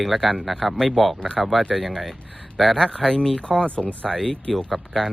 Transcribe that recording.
งแล้วกันนะครับ ไม่บอกนะครับว่าจะยังไง แต่ถ้าใครมีข้อสงสัยเกี่ยวกับการ